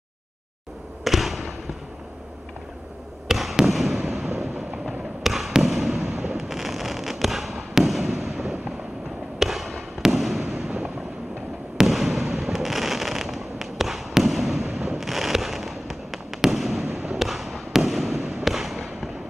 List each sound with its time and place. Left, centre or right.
1.0 s basketball bounce: centre
3.3 s basketball bounce: centre
4.0 s fireworks: centre
11.8 s fireworks: centre
14.7 s fireworks: centre
15.0 s fireworks: centre